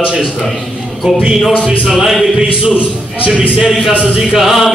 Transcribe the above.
Acesta. Copiii noștri să-L aibă pe Iisus și biserica să zică amin.